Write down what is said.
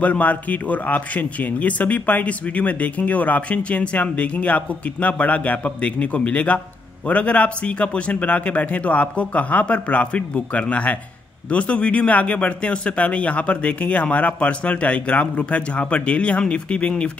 Market और option chain, ये सभी पॉइंट इस वीडियो में देखेंगे। और ऑप्शन चेन से हम देखेंगे आपको कितना बड़ा गैप अप देखने को मिलेगा और अगर आप सी का पोजीशन बना के बैठे तो आपको कहां पर प्रॉफिट बुक करना है। दोस्तों वीडियो में आगे बढ़ते हैं, उससे पहले यहाँ पर देखेंगे हमारा personal Telegram group है, जहाँ पर डेली हम निफ्टी, बैंक निफ्टी।